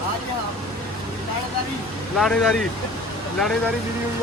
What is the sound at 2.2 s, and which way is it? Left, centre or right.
Speech, centre.